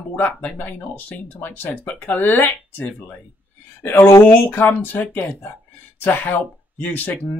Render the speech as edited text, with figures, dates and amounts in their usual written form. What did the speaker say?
Up. They may not seem to make sense, but collectively, it'll all come together to help you significantly.